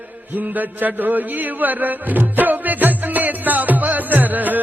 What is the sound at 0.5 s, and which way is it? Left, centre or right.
Speech, right.